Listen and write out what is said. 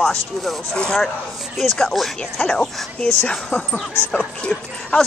Lost you little sweetheart. He's got, oh yes, hello. He is so, so cute. How's